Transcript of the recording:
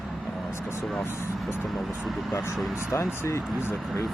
Скасував постанову суду першої інстанції і закрив.